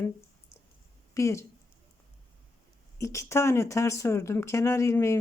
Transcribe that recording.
1, 2 tane ters ördüm. Kenar ilmeğimi.